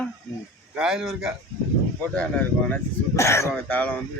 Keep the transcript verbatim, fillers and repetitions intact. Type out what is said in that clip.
ம். காயில் இருக்கா போட்டால் நல்லா இருக்கும். ஆனால் சூப்பராக போடுவாங்க தாளம் வந்து.